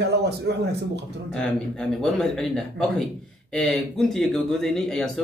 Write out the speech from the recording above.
Allah wax wanaagsan buu qabtay runtii. Aamin, aamin, waan u mahad celinaa. Okay, gunti iyo gabagabadeynay ayaan soo.